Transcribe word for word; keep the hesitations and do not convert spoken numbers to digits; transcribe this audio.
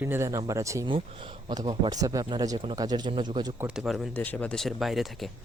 স্ক্রিনে দেওয়া নাম্বার আছে, ইমো অথবা হোয়াটসঅ্যাপে আপনারা যে কোনো কাজের জন্য যোগাযোগ করতে পারবেন দেশে বা দেশের বাইরে থেকে।